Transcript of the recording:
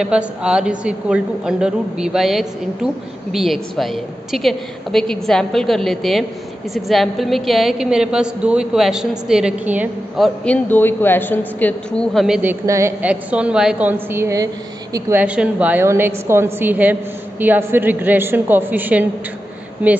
Pass r is equal to under root b y x into b x y है। ठीक है, अब एक एग्जाम्पल कर लेते हैं। इस एग्जाम्पल में क्या है कि मेरे पास दो इक्वेशंस दे रखी हैं और इन दो इक्वेशंस के थ्रू हमें देखना है x on Y कौन सी है equation, Y on x कौन सी है, या फिर रिग्रेशन कॉफिशिएंट में।